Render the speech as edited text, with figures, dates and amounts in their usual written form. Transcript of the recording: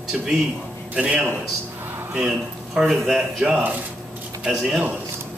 To be an analyst, and part of that job as an analyst.